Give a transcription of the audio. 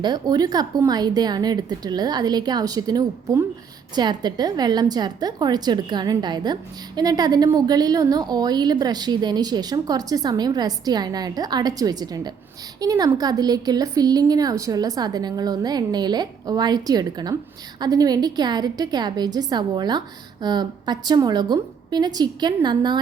ഒരു കപ്പ് മൈദയാണ് എടുത്തിട്ടുള്ളത്. അതിലേക്ക് ആവശ്യത്തിന് ഉപ്പും ചേർത്തിട്ട് വെള്ളം ചേർത്ത് കുഴച്ചെടുക്കുകയാണ് ഉണ്ടായത്. എന്നിട്ട് അതിന്റെ മുകളിലൊന്ന് ഓയിൽ ബ്രഷ് ചെയ്തതിന് ശേഷം കുറച്ച് സമയം റെസ്റ്റ് ചെയ്യാനായിട്ട് അടച്ചു വെച്ചിട്ടുണ്ട്. ഇനി നമുക്ക് അതിലേക്കുള്ള ഫില്ലിങ്ങിന് ആവശ്യമുള്ള സാധനങ്ങളൊന്ന് എണ്ണയിൽ വഴറ്റിയെടുക്കണം. അതിനുവേണ്ടി ക്യാരറ്റ്, ക്യാബേജ്, സവോള, പച്ചമുളകും പിന്നെ ചിക്കൻ നന്നായി.